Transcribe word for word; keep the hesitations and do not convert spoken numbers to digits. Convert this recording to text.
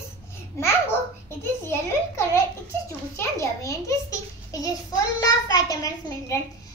Mango, it is yellow in color, it is juicy and yummy and tasty. It is full of vitamins, minerals.